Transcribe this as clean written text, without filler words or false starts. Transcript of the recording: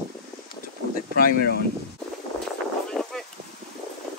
To put the primer on. A little bit.